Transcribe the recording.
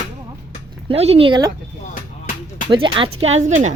না, ওই যে নিয়ে গেল, বলছে আজকে আসবে না।